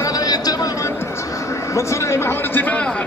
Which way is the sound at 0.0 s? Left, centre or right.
Left.